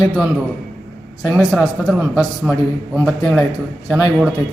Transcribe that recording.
ಒಂದು ಸಂಗಮೇಶ್ವರ ಆಸ್ಪತ್ರೆ ಒಂದು ಬಸ್ ಮಾಡೀವಿ, 9 ತಿಂಗಳಾಯಿತು, ಚೆನ್ನಾಗಿ ಓಡ್ತೈತಿ.